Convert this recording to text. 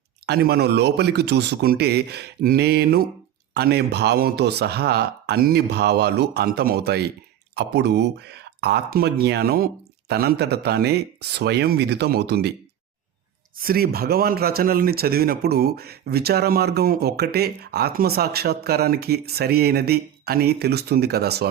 అని మనం లోపలికి చూసుకుంటే నేను అనే భావంతో సహా అన్ని భావాలు అంతమవుతాయి. అప్పుడు ఆత్మజ్ఞానం తనంతట తానే స్వయం విదితమవుతుంది. శ్రీ భగవాన్ రచనల్ని చదివినప్పుడు విచార మార్గం ఒక్కటే ఆత్మసాక్షాత్కారానికి సరి అయినది అని తెలుస్తుంది కదా స్వామి.